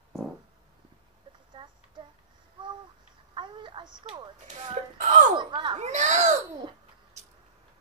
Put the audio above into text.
Because that's the... Well, I scored, so... Oh, no!